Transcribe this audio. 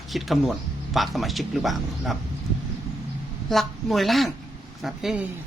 คิดคำนวณฝากสมาชิกหรือเปล่านะครับ หลักหน่วยล่างนะครับเอ๊ะ